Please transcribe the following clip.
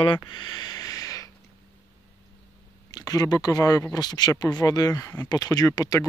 Które blokowały po prostu przepływ wody, podchodziły pod tego.